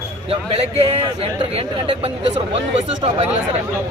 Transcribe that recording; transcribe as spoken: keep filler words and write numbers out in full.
ಬೆಳಗ್ಗೆ ಎಂಟು ಎಂಟು ಗಂಟೆಗೆ ಬಂದಿದ್ದೆ ಸರ್, ಒಂದು ಬಸ್ಸು ಸ್ಟಾಪ್ ಆಗಿಲ್ಲ ಸರ್.